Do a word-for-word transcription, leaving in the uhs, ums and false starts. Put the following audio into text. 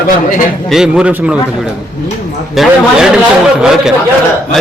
ಏ, ಮೂರು ನಿಮಿಷ ಮಾಡ್ಬೇಕು ವಿಡಿಯೋ. ಎರಡು ನಿಮಿಷ, ಎರಡು ನಿಮಿಷ ಮೂವತ್ತು ಅದಕ್ಕೆ.